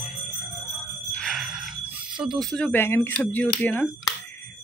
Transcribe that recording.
तो दोस्तों जो बैंगन की सब्ज़ी होती है ना,